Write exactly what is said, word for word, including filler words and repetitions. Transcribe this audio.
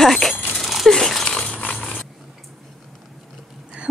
Back.